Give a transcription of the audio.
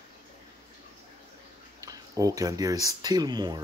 Okay, and there is still more.